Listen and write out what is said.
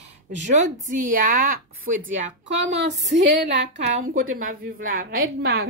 Jodi a, fredi a kòmanse lakay m kote m ap viv la rèd.